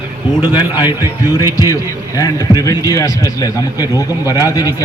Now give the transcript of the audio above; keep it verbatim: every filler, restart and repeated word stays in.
കൂടുതൽ ആയിട്ട് curative and preventive ആസ്പെക്റ്റിൽ നമുക്ക് രോഗം വരാതിരിക്കാൻ.